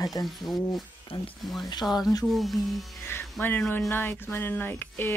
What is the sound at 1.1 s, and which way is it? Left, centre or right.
Speech, left.